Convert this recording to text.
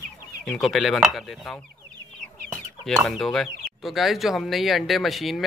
इनको पहले बंद कर देता हूँ, ये बंद हो गए। तो गाइस जो हमने ये अंडे मशीन में